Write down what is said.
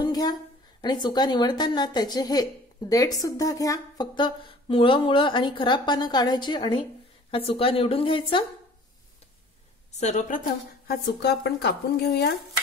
घ्या आणि चुका निवडताना त्याचे हे देठ सुद्धा घ्या. फक्त मुळं मुळं आणि खराब पानं काढायची आणि हा चुका निवडून घ्यायचा. सर्वप्रथम हा चुका आपण कापून घेऊया.